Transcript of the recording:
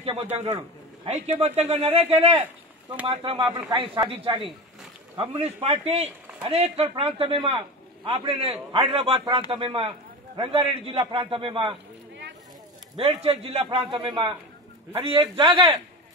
ఐక్యబద్ధంగా न रे केले तो मात्रम आपण काई साधिंचानी। कम्युनिस्ट पार्टी अनेक प्रांतमेमा, आपणेन हैदराबाद प्रांतमेमा, रंगारेड्डी जिल्ला प्रांतमेमा, मेडचल जिल्ला प्रांतमेमा, हर एक जागा।